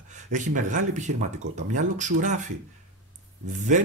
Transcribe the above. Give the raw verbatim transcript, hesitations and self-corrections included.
Έχει μεγάλη επιχειρηματικότητα, μια λοξουράφη. Δεν